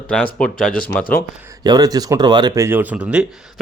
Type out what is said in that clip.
Transport charges మాత్రం ఎవరైతే తీసుకుంటారో వారే పే చేయవలసి ఉంటుంది.